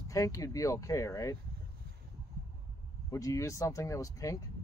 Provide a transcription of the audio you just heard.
Pink, you'd be okay, right? Would you use something that was pink?